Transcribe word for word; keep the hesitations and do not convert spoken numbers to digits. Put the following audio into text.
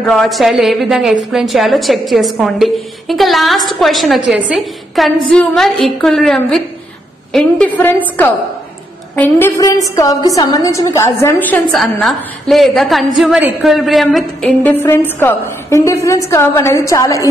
Draw చేయాలో, ఏ విధంగా explain చేయాలో చెక్ చేసుకోండి. ఇంకా లాస్ట్ క్వశ్చన్ వచ్చేసి consumer equilibrium with indifference curve. Indifference curve కి సంబంధించి మీకు అజంప్షన్స్ అన్నా లేదా consumer equilibrium with indifference curve, indifference curve అనేది చాలా.